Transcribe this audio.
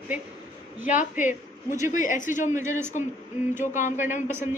पे, या फिर मुझे कोई ऐसी जॉब मिल जाए जिसको जो काम करना मैं पसंद नहीं।